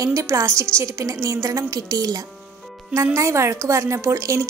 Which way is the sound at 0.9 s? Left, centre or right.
Right.